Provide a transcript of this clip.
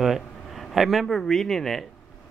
But I remember reading it.